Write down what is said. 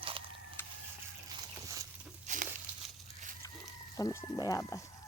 Tamis ng bayabas.